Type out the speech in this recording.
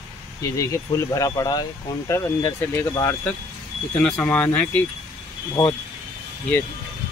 ये देखिए फुल भरा पड़ा है काउंटर, अंदर से लेकर बाहर तक इतना सामान है कि बहुत। ये।